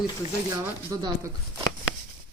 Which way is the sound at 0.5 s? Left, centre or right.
Centre.